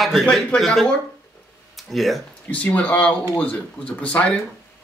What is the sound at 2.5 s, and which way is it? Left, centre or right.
Speech, centre.